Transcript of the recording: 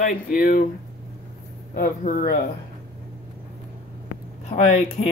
Side view of her pie can.